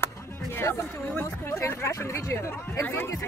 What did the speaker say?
Welcome to Moscow and Russian region. And thank you.